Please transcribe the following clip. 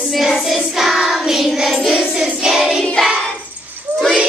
Christmas is coming, the goose is getting fat. Please.